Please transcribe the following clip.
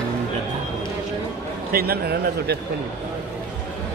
Sei, nana, nana, so death.